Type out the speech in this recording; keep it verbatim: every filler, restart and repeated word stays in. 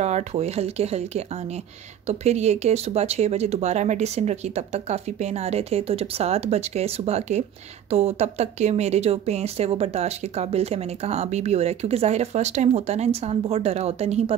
Start हुए हल्के हल्के आने। तो फिर ये कि सुबह छः बजे दोबारा मेडिसिन रखी, तब तक काफ़ी पेन आ रहे थे। तो जब सात बज गए सुबह के, तो तब तक के मेरे जो पेन्स थे वो बर्दाश्त के काबिल थे। मैंने कहा अभी भी हो रहा है, क्योंकि ज़ाहिर है फ़र्स्ट टाइम होता है ना, इंसान बहुत डरा होता है, नहीं पता।